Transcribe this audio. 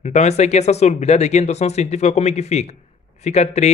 Então, essa aqui, essa solubilidade aqui em notação científica, como é que fica? Fica 3.